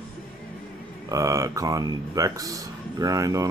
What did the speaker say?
Convex grind on